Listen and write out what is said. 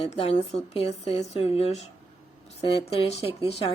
Senetler nasıl piyasaya sürülür? Bu senetlerin şekli.